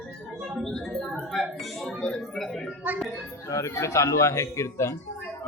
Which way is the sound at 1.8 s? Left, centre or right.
Centre.